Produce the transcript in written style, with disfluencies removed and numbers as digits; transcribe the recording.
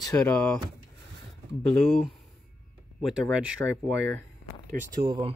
To the blue with the red stripe wire. There's two of them.